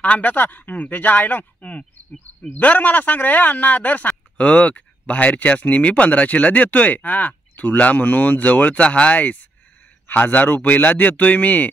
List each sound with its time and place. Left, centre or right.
0.0 s speech: left